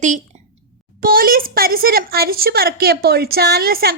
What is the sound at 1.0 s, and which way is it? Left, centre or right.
A woman's voice, right.